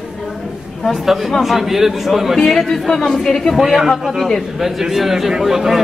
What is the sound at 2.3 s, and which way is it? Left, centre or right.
Speech, centre.